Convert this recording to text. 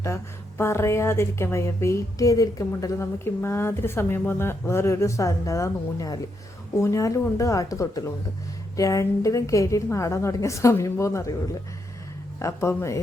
പറയാതിരിക്കാൻ വയ്യ, വെയിറ്റ് ചെയ്തിരിക്കുമ്പോണ്ടല്ലോ നമുക്ക് ഇമാതിരി സമയം പോകുന്ന വേറൊരു സാധനം, അതാണ് ഊഞ്ഞാൽ. ഊഞ്ഞാലും ഉണ്ട്, ആട്ടുതൊട്ടിലും ഉണ്ട്. രണ്ടിലും കയറി നാടാൻ തുടങ്ങിയ സമയം പോകുന്ന അറിയുള്ളൂ. അപ്പം.